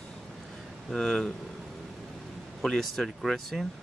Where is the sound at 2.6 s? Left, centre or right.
Centre.